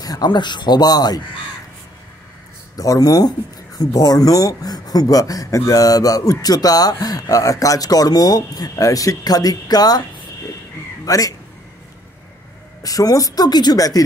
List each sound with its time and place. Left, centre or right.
0.0 s speech: left
2.7 s speech: left
11.1 s speech: left
12.8 s speech: left